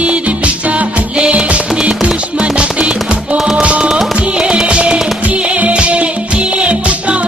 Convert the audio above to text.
Bicha ale, dushmana te abo. Iye, iye, iye.